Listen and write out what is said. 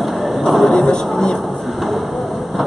Il faut les vaches finir.